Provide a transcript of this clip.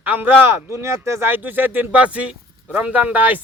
আমরা দুনিয়াতে যাই 2-4 দিন বাঁচি, রমজানটা।